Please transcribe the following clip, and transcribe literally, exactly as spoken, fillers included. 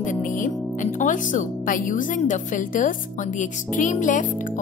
The name and also by using the filters on the extreme left.